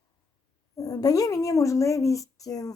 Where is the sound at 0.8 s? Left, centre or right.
Left.